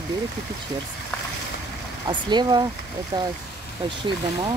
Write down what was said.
Берег и Печерск. А слева это большие дома.